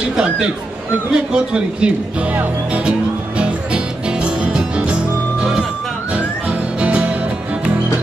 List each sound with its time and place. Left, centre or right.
0.1 s speech: centre
2.3 s music: right
6.8 s music: centre